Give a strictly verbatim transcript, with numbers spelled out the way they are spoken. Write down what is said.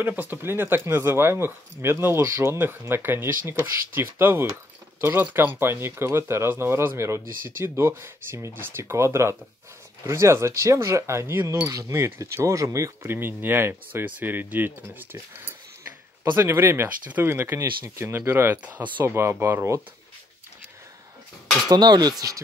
Сегодня поступление так называемых медно-луженых наконечников штифтовых, тоже от компании ка вэ тэ, разного размера, от десяти до семидесяти квадратов. Друзья, зачем же они нужны? Для чего же мы их применяем в своей сфере деятельности? В последнее время штифтовые наконечники набирают особый оборот. Устанавливаются штифтовые